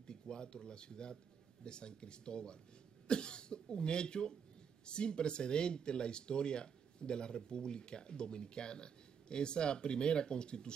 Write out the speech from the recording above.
24 en la ciudad de San Cristóbal. Un hecho sin precedente en la historia de la República Dominicana. Esa primera constitución.